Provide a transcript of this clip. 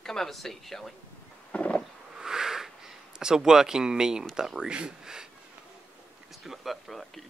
Come have a seat, shall we? That's a working meme, that roof. It's been like that for like